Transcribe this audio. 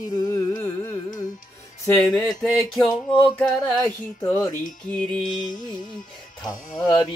る。せめて今日から一人きり旅。